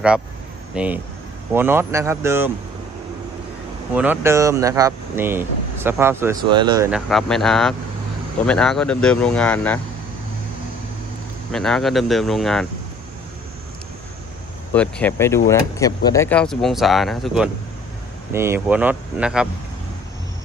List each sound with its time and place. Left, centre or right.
0.8 s speech: centre
3.9 s speech: centre
11.5 s speech: centre
14.7 s speech: centre